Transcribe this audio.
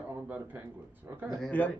Owned by the Penguins. Okay. Yep.